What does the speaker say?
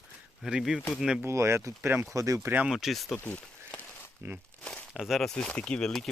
Грибів тут не було. Я тут прям ходив, прямо чисто тут. Ну. А зараз ось такі великі.